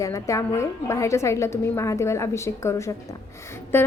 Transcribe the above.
ना, त्यामुळे बाहेरच्या साईडला तुम्ही महादेवाला अभिषेक करू शकता. तर.